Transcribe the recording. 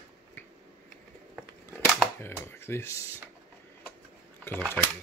Go like this, because I've taken the